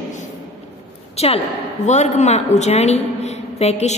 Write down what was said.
ચાલો, વર્ગમાં ઉજાણી, વેકેશન.